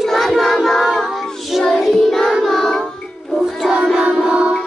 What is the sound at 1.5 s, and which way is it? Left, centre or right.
Child singing, centre.